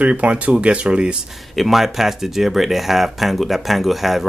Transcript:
3.2 gets released, it might patch the jailbreak they have, Pangu has.